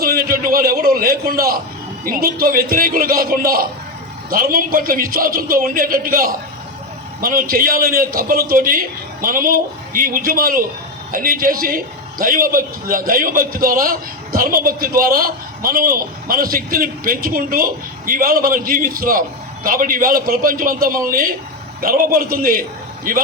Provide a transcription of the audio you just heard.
అనేటువంటి వాడు ఎవరూ లేకుండా, హిందుత్వ వ్యతిరేకులు కాకుండా ధర్మం పట్ల విశ్వాసంతో ఉండేటట్టుగా మనం చేయాలనే తపనతోటి మనము ఈ ఉద్యమాలు అన్నీ చేసి దైవభక్తి ద్వారా, ధర్మభక్తి ద్వారా మనము మన శక్తిని పెంచుకుంటూ ఈవేళ మనం జీవిస్తున్నాం. కాబట్టి ఈవేళ ప్రపంచం అంతా మనల్ని గర్వపడుతుంది. ఈవేళ.